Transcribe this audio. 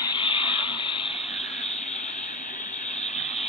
(no speech)